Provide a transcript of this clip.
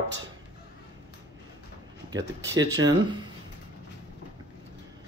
Got the kitchen.